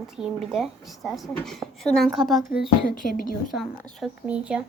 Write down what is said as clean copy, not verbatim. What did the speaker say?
Anlatayım bir de istersen. Şuradan kapakları sökebiliyoruz ama sökmeyeceğim.